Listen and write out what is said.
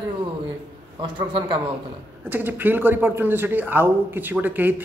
ଯେଉଁ କନଷ୍ଟ୍ରକ୍ସନ୍ କାମ ହେଉଥିଲା। ଆଚ୍ଛା, କିଛି ଫିଲ୍ କରିପାରୁଛନ୍ତି ଯେ ସେଠି ଆଉ କିଛି ଗୋଟେ କେହି?